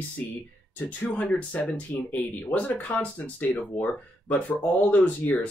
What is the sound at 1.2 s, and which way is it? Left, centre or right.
Speech, left.